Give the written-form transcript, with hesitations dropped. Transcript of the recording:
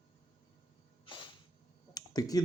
Такі.